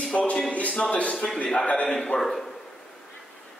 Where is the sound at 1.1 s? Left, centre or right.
Centre.